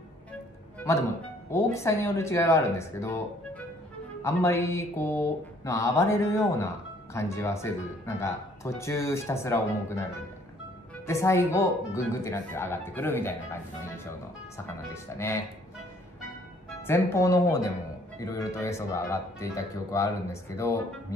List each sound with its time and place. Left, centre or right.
0.7 s music: centre
1.5 s speech: centre
11.1 s speech: centre
15.1 s speech: centre
16.8 s speech: centre